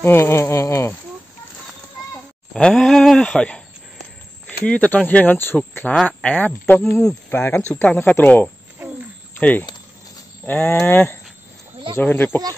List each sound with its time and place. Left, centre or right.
0.0 s speech: left
2.5 s a sound: centre
4.5 s speech: centre